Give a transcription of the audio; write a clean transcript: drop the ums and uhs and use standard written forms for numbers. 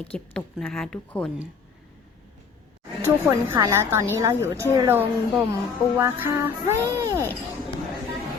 เก็บตกนะคะทุกคน ทุกคนค่ะแล้วตอนนี้เราอยู่ที่โรงบ่มปัวคาเฟ่